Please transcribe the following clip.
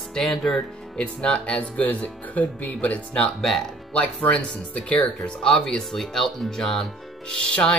Standard. It's not as good as it could be, but it's not bad. Like, for instance, the characters. Obviously, Elton John shines.